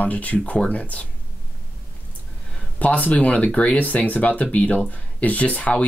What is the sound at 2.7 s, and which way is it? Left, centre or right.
Speech, left.